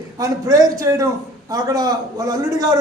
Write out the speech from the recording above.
ఆయన ప్రేయర్ చేయడం, అక్కడ వాళ్ళ అల్లుడి గారు.